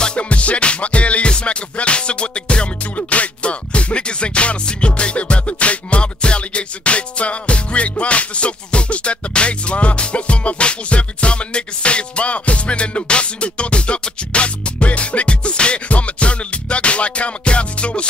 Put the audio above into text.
Like a machete. My alias Machiavelli, so what they tell me through the grapevine. Niggas ain't trying to see me pay, they rather take my retaliation takes time. Create rhymes that's so ferocious that the baseline runs for my vocals every time a nigga say it's rhyme. Spinning and busting, you thought you up, but you wasn't prepared. Niggas are scared. I'm eternally thugging like kamikaze, so it's